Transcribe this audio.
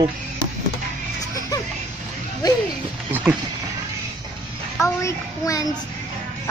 Wee. Harley Quinn's.